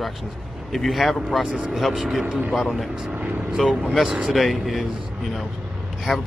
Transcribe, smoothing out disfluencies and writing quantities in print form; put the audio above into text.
If you have a process, it helps you get through bottlenecks. So my message today is, have a